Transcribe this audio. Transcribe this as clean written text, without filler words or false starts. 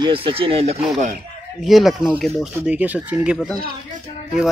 ये सचिन है, लखनऊ का है। ये लखनऊ के दोस्तों, देखिए सचिन की पतंग ये।